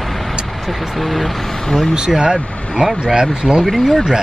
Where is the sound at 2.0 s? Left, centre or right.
Right.